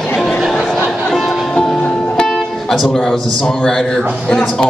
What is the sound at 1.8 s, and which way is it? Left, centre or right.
Music, left.